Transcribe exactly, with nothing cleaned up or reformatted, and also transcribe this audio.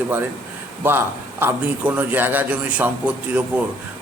পারেন, বা আপনি কোনো জায়গা জমি সম্পত্তির ওপর।